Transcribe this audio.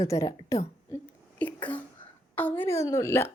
തരാം കേട്ടോ. ഇക്ക അങ്ങനെയൊന്നുമില്ല.